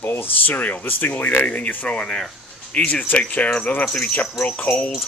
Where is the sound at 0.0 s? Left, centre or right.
Left.